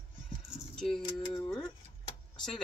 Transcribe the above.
Do see.